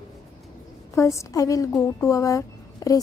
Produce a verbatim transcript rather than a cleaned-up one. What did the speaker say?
First I will go to our